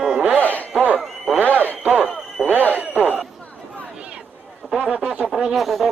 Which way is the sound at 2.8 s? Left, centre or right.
Right.